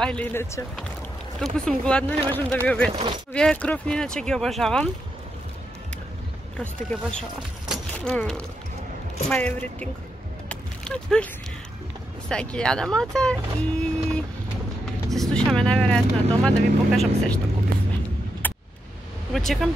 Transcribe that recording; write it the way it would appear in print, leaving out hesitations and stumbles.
Ајде, иначе. Толку сум гладна, не можам да ви објаснам. Овие крофни иначе ги обожавам. Просто ги обожавам. My everything. Сега ќе јадам малце и се слушаме најверојатно дома да ви покажам се што купивме. Го чекам.